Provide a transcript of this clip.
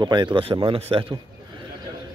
Acompanhei toda semana, certo?